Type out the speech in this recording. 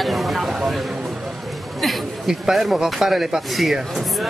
Luna. Il Palermo fa fare le pazzie.